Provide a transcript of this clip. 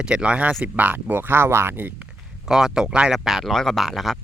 750 บาท บวกค่าหว่านอีก ก็ตกไร่ละ 800 กว่าบาทแล้วครับ